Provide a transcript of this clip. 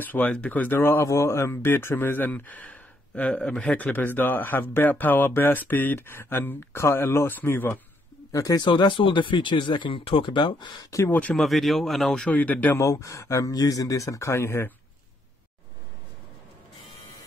Wise, because there are other beard trimmers and hair clippers that have better power, better speed, and cut a lot smoother. Okay, so that's all the features I can talk about. Keep watching my video and I'll show you the demo using this and cutting hair.